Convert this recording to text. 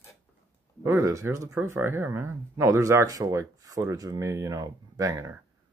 Look at this. Here's the proof right here, man. No, there's actual, like, footage of me, you know, banging her.